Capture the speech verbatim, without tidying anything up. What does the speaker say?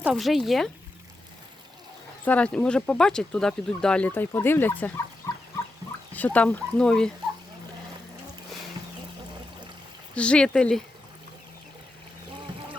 Та вже є. Зараз, може, побачать, туди підуть далі та й подивляться, що там нові жителі.